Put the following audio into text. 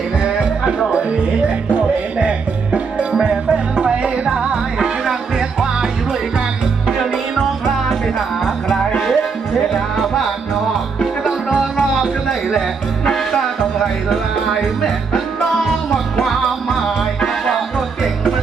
แน่อร่อยหน่อยแน่ แม่เป็นไปได้ที่นั่งเลี้ยงควายอยู่ด้วยกันเดี๋ยวนี้น้องคลานไปหาใคร เวลาบ้านนอกก็ต้องนอนรอบกันเลยแหละน้ำตาต้องไหลละลายแม่มันน้องหมดความหมายบอกรถเก่งมัน